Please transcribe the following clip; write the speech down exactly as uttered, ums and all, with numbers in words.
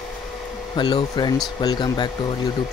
Hello friends, welcome back to our YouTube.